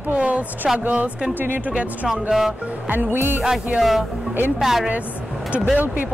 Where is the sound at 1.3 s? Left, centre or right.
Right.